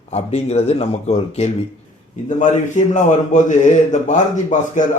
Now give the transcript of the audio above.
அப்படிங்கிறது நமக்கு ஒரு கேள்வி. இந்த மாதிரி விஷயம்லாம் வரும்போது இந்த பாரதி பாஸ்கர்.